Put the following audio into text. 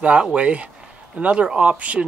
That way. Another option